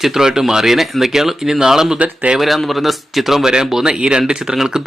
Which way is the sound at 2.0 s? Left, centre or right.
Right.